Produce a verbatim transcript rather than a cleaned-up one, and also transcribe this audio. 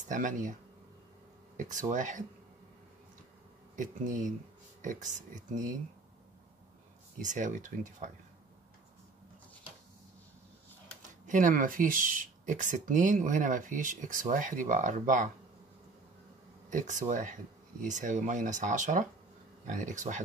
تمانية x واحد، اتنين x اتنين يساوي twenty five. هنا مفيش x اتنين وهنا مفيش x واحد، يبقى أربعة x واحد يساوي minus عشرة، يعني ال x واحد.